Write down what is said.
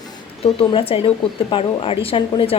তো তোমরা চাইলেও করতে পারো। আর ঈশান কোণে।